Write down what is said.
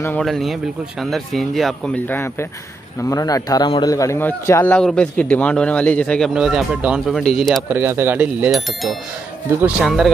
Model नहीं है, बिल्कुल शानदार CNG आपको मिल रहा है यहाँ पे। नंबर 1 18 मॉडल गाड़ी में और 4 लाख रुपए इसकी डिमांड होने वाली है। जैसा कि अपने पास यहाँ पे down payment easily आप करके यहाँ से गाड़ी ले जा सकते हो। बिल्कुल शानदार।